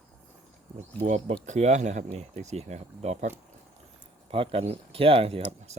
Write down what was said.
บักบวบบักเขือนะครับนี่จังซี่นะครับ ดอกผักกันแค่จังซี่ครับ